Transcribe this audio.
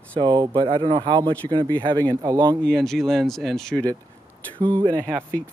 So, but I don't know how much you're going to be having a long ENG lens and shoot it 2.5 feet.